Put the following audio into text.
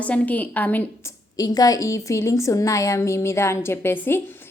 పర్సన్కి, I mean, ఇంకా ఈ ఫీలింగ్స్ ఉన్నాయా మీ మీద అని చెప్పేసి.